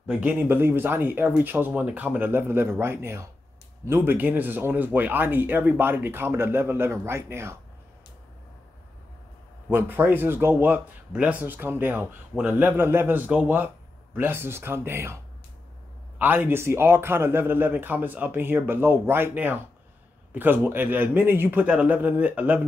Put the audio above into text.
Beginning believers, I need every chosen one to comment 1111 right now. New beginnings is on his way. I need everybody to comment 1111 right now. When praises go up, blessings come down. When 1111s go up, blessings come down. I need to see all kind of 1111 comments up in here below right now. Because as many of you put that 11 11.